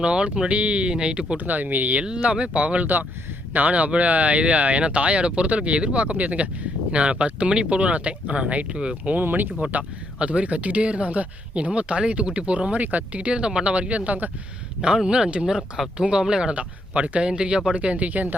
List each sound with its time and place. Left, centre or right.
0.0 s speech: centre
1.5 s speech: right
2.0 s speech: centre
9.1 s speech: right
10.2 s speech: right
14.8 s speech: centre
17.7 s speech: right